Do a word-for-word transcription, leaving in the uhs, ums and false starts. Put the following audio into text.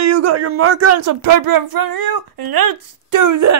You got your marker and some paper in front of you, and let's do this!